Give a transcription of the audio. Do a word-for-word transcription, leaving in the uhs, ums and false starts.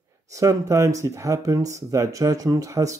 Sometimes it happens that judgment has